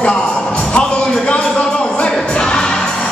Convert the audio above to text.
God. Hallelujah. God is all going. Say it.